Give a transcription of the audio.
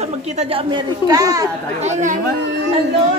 Magkita di Amerika. Hello.